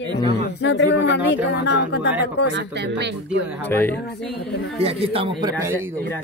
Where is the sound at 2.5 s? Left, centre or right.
Right.